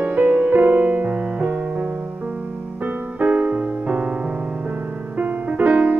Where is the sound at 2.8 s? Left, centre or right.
Right.